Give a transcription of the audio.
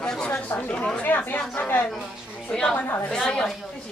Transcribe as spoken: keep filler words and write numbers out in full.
不要不要，那个不要不要用。